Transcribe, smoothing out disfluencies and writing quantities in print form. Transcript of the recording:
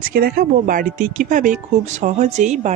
আজকে দেখাবো বাড়িতে কিভাবে খুব সহজেই।